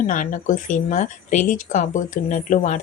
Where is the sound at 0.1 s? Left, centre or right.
Left.